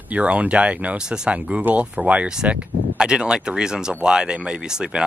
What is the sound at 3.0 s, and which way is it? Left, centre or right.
Speech, centre.